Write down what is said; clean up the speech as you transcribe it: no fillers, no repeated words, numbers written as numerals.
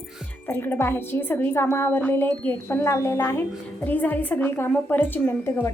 तर इकडे बाहेरची सगळी कामं आवरलेली आहेत, गेट पण लावलेलं आहे. तर ही झाली सगळी कामं. परत चिमण्याने ते गवत.